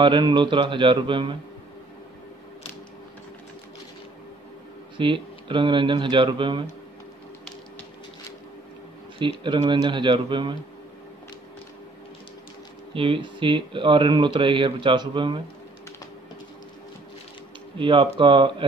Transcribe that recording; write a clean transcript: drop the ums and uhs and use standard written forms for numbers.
RN Malhotra 1000 रुपये में। सी रंगरंजन 1000 रुपये में। सी रंगरंजन 1000 रुपये में। ये सी RN Malhotra 1050 रुपये में। ये आपका।